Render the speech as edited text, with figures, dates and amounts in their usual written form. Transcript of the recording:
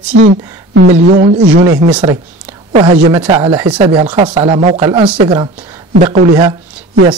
مليون جنيه مصري. وهاجمتها على حسابها الخاص على موقع الانستغرام بقولها: يا.